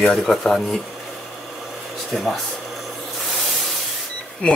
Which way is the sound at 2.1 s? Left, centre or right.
Centre.